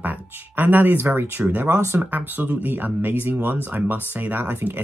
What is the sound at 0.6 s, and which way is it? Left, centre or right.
Speech, right.